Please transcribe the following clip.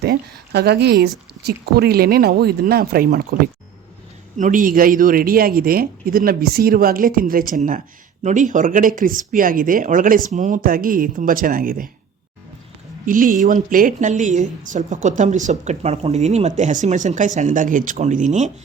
ಹಾಗಾಗಿ ಚಿಕ್ಕೂರಿಲೇ ನಾವು ಇದನ್ನು ಫ್ರೈ ಮಾಡ್ಕೋಬೇಕು. ನೋಡಿ, ಈಗ ಇದು ರೆಡಿಯಾಗಿದೆ. ಇದನ್ನು ಬಿಸಿ ಇರುವಾಗಲೇ ತಿಂದರೆ ಚೆನ್ನ. ನೋಡಿ, ಹೊರಗಡೆ ಕ್ರಿಸ್ಪಿಯಾಗಿದೆ, ಒಳಗಡೆ ಸ್ಮೂತಾಗಿ ತುಂಬ ಚೆನ್ನಾಗಿದೆ. ಇಲ್ಲಿ ಒಂದು ಪ್ಲೇಟ್ನಲ್ಲಿ ಸ್ವಲ್ಪ ಕೊತ್ತಂಬರಿ ಸೊಪ್ಪು ಕಟ್ ಮಾಡ್ಕೊಂಡಿದ್ದೀನಿ ಮತ್ತು ಹಸಿಮೆಣಸಿನ್ಕಾಯಿ ಸಣ್ಣದಾಗಿ ಹೆಚ್ಕೊಂಡಿದ್ದೀನಿ.